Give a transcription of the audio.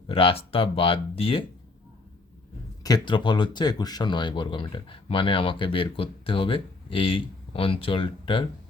রাস্তা বাদ দিয়ে ক্ষেত্রফল হচ্ছে 2109 বর্গমিটার। মানে আমাকে বের করতে হবে এই অঞ্চলটার।